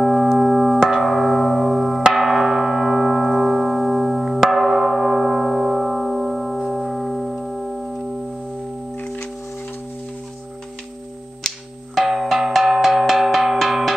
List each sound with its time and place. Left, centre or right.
0.0 s a sound: centre
8.9 s singing bowl: left
11.4 s music: centre
12.0 s cowbell: centre